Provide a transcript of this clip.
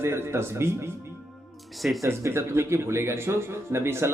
তাসবিহ, সেই তাসবিহটা তুমি কি ভুলে গেছো? নবী।